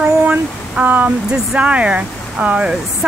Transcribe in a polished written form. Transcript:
Own desire.